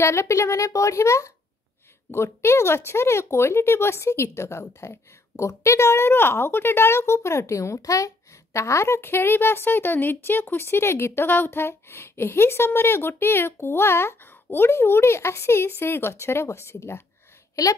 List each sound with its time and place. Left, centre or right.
0.0 s a woman's voice: left